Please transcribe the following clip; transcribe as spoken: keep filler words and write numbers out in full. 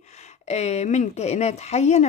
من كائنات حية.